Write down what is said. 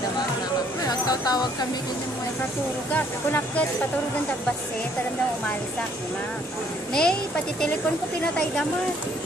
Nagtatawag kami din yung mga Nakaturog ka. Kunakat, paturugan tagbase, talam na umalis ako na. Nay, pati telepon ko pinatay damat.